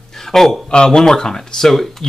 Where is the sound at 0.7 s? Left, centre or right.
Left.